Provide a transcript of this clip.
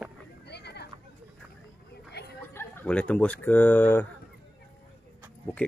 Boleh tembus ke Bukit.